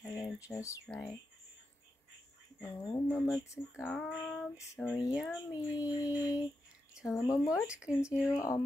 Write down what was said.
They're just right. Oh, Mama Tagab, so yummy. Tell them more to you.